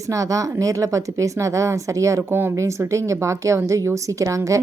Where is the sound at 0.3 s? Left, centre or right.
Right.